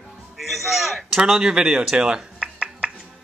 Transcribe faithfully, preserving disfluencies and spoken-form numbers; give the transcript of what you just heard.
He's there! Turn on your video, Taylor.